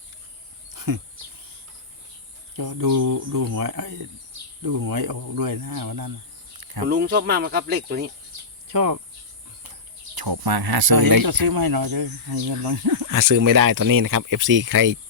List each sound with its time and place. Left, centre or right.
0.7 s dog: right
2.6 s speech: right
6.9 s speech: centre
8.6 s speech: right
10.2 s speech: right